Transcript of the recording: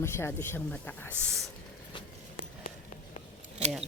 Masyado siyang mataas. Ayan.